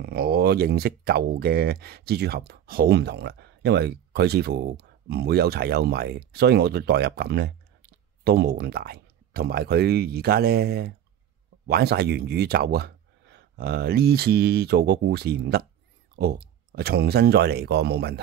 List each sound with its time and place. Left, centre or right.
0.0 s speech: right